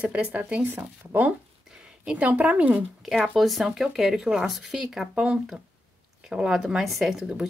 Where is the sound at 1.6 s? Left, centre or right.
Centre.